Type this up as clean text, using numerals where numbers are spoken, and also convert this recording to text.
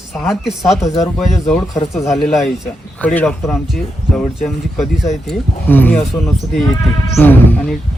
6,000 ते 7,000 रुपयाच्या जवळ खर्च झालेला आहे याचा. खडे डॉक्टर आमचे जवळचे, म्हणजे कधीच आहे ते, मी असो नसो ते येते. आणि.